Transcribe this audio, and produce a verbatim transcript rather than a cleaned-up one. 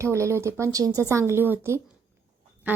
ठेवलेली होती, पण चिंच चांगली होती.